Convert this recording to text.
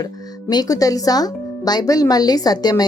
మీకు తెలుసా, బైబిల్ మళ్ళీ సత్యమైంది.